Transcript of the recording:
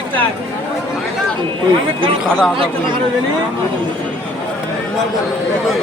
কাটা।